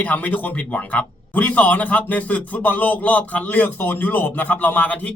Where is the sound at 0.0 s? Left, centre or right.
Left.